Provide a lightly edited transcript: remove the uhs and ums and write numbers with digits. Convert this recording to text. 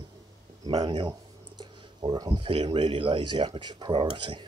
Manual, or if I'm feeling really lazy, aperture priority.